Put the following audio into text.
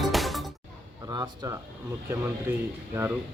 రాష్ట్ర ముఖ్యమంత్రి గారు.